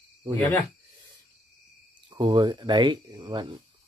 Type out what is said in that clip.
Anh em nhá. Khu vực đấy bạn.